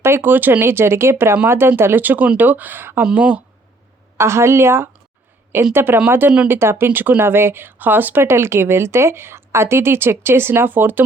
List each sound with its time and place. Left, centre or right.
0.0 s speech: right
3.0 s speech: centre
4.2 s speech: right